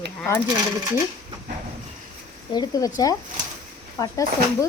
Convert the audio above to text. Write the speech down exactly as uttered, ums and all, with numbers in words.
காஞ்சி வந்துடுச்சு. எடுத்து வச்ச பட்டை, சோம்பு.